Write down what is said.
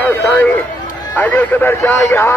سائين علي اڪبر شاهه کي.